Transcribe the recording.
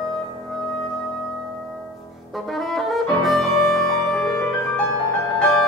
(no speech)